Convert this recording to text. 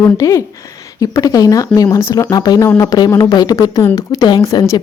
ఉంటే ఇప్పటికైనా మీ మనసులో నా పైన ఉన్న ప్రేమను బయట పెట్టినందుకు thanks అని చెప్పి.